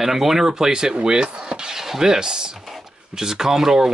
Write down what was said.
And I'm going to replace it with this, which is a Commodore